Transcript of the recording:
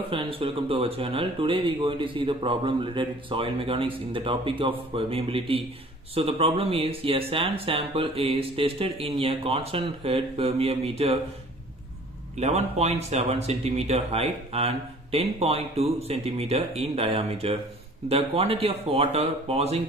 Friends, welcome to our channel. Today we are going to see the problem related with soil mechanics in the topic of permeability. So the problem is, a sand sample is tested in a constant head permeameter 11.7 cm height and 10.2 cm in diameter. The quantity of water passing